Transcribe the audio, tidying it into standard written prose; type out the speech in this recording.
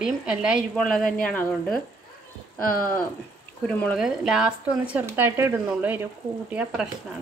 എല്ലാം എരിവുള്ളത് തന്നെയാണ്. അതുകൊണ്ട് കുരുമുളക് ലാസ്റ്റ് ഒന്ന് ചെറുതായിട്ട് ഇടുന്നുള്ളൂ, എരിവ് കൂട്ടിയ പ്രശ്നമാണ്.